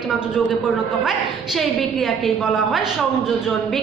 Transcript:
মাত্র যৌগে পরিণত হয়, সেই বিক্রিয়াকেই বলা হয় সংযোজন।